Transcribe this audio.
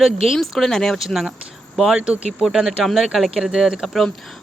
Games கூட நிறையா வச்சுருந்தாங்க. பால் தூக்கி போட்டு அந்த டம்ளர் கலைக்கிறது, அதுக்கப்புறம்.